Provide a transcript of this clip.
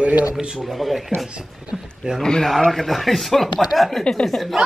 Debería dormir sola para que descanse. Pero no, mira, ahora que te vas a ir solo para allá. Tú dices, no.